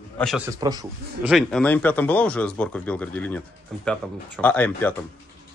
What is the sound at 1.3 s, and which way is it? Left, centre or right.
Speech, centre.